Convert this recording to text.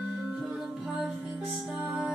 From the perfect start.